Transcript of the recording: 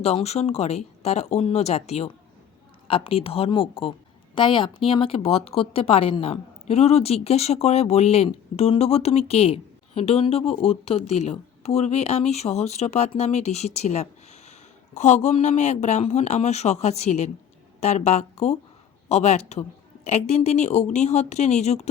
দংশন করে তারা অন্য জাতীয়। আপনি ধর্মজ্ঞ, তাই আপনি আমাকে বধ করতে পারেন না। রুরু জিজ্ঞাসা করে বললেন, ডুন্ডুব তুমি কে? ডুন্ডুব উত্তর দিল, পূর্বে আমি সহস্রপাত নামে ঋষি ছিলাম। খগম নামে এক ব্রাহ্মণ আমার সখা ছিলেন। তার বাক্য অব্যর্থ। একদিন তিনি অগ্নিহোত্রে নিযুক্ত।